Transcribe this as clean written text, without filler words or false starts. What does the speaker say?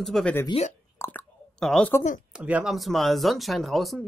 Super Wetter. Wir rausgucken. Wir haben ab und zu mal Sonnenschein draußen.